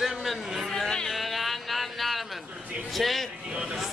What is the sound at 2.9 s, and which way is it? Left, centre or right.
Speech, centre.